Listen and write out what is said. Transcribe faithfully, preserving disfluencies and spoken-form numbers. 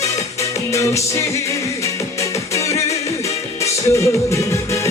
넋이 울음소리.